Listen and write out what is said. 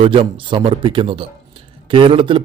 ധ്വജം സമർപ്പിക്കുന്നത്. കേരളത്തിൽ.